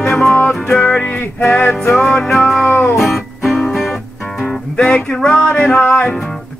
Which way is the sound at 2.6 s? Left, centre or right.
Left.